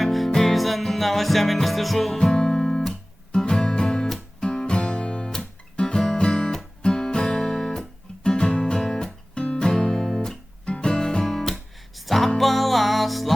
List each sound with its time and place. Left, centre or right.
0.0 s music: centre
2.1 s music: centre
4.4 s guitar: centre
9.3 s music: left
11.3 s guitar: centre
11.9 s music: centre